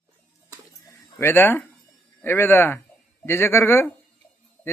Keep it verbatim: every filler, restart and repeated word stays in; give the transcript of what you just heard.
वेदा, ए वेदा, जे जे कर ग.